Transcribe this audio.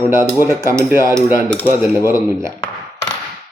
അതുകൊണ്ട് അതുപോലെ കമൻറ്റ് ആരും ഇടാണ്ടിരിക്കുക, അതന്നെ, വേറൊന്നുമില്ല.